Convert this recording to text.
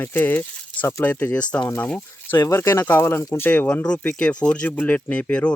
అయితే సప్లై అయితే చేస్తూ ఉన్నాము. సో ఎవరికైనా కావాలనుకుంటే 1 రూపీకే 4G bullet Napier.